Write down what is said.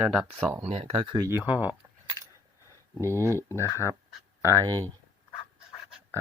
ระดับ 2 เนี่ยก็คือยี่ห้อ นี้นะครับ I